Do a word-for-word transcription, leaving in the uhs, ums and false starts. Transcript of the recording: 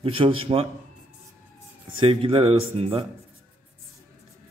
Bu çalışma sevgililer arasında